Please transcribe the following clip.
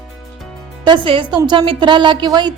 तसेच तुमच्या मित्राला किंवा